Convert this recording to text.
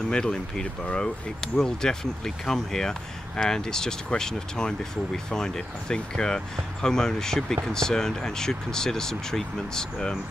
The middle in Peterborough. It will definitely come here, and it's just a question of time before we find it. I think homeowners should be concerned and should consider some treatments.